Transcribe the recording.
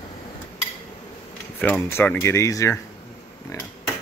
Feeling starting to get easier? Yeah.